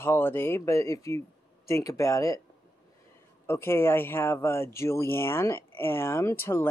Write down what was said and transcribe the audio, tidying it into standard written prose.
Holiday, but if you think about it. Okay, I have Julianne M.